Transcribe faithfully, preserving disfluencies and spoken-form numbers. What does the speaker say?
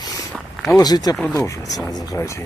Але життя продовжується, незважаючи.